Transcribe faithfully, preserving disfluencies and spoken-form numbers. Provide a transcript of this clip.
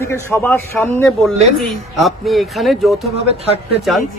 সবার সামনে বললেন আপনি এখানে যৌথভাবে থাকতে চান।